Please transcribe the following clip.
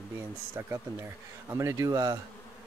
Being stuck up in there. I'm gonna do a